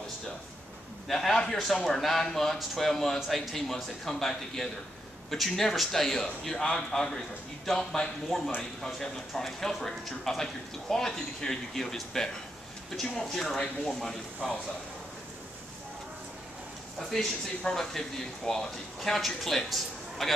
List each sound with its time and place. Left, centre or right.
1.0 s a man's voice: centre
17.1 s a man's voice: centre